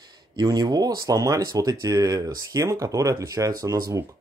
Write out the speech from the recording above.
И у него сломались вот эти схемы, которые отличаются на звук.